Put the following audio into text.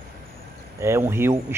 É um rio.